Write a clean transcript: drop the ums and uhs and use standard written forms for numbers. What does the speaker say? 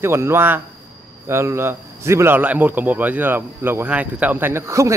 Chứ còn loa JBL loại 1 của 1 và JBL của 2 thực ra âm thanh nó không thay.